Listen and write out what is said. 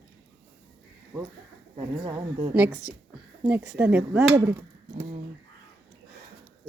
Next next തന്നെ വേറെ എവിടെ?